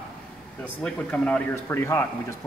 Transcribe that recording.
This liquid coming out of here is pretty hot, and we just